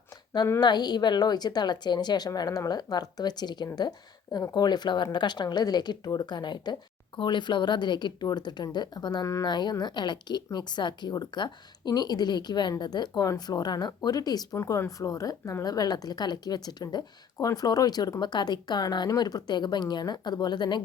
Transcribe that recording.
നന്നായി ഈ വെള്ളം ഒഴിച്ച് തിളച്ചതിന് ശേഷം വേണം നമ്മൾ വറുത്ത് വെച്ചിരിക്കുന്നത് കോളിഫ്ലവറിന്റെ കഷ്ണങ്ങൾ ഇതിലേക്ക് ഇട്ട് കൊടുക്കാനായിട്ട്. കോളിഫ്ലവർ അതിലേക്ക് ഇട്ട് കൊടുത്തിട്ടുണ്ട്. അപ്പോൾ നന്നായി ഒന്ന് ഇളക്കി മിക്സാക്കി കൊടുക്കുക. ഇനി ഇതിലേക്ക് വേണ്ടത് കോൺഫ്ലോറാണ്. 1 ടീസ്പൂൺ കോൺഫ്ലോർ നമ്മൾ വെള്ളത്തിൽ കലക്കി വെച്ചിട്ടുണ്ട്. കോൺഫ്ലോർ ഒഴിച്ച് കൊടുക്കുമ്പോൾ കറി കാണാനും ഒരു പ്രത്യേക ഭംഗിയാണ്. അതുപോലെ തന്നെ.